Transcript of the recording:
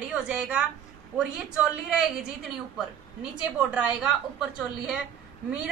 हो जाएगा। और ये चोली रहेगी जी इतनी ऊपर, नीचे बॉर्डर आएगा, ऊपर चोली है। मीरा।